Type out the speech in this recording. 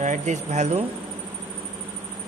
Write this value.